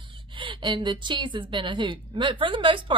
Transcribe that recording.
And the cheese has been a hoot. But for the most part,